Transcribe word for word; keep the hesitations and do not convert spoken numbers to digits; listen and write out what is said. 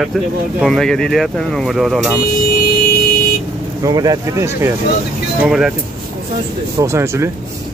Tonnaga deyilyapti, nomerni hozir olamiz. Nomerni aytib keting, ish qilyapti. Nomerni ayting. to'qson uchlik.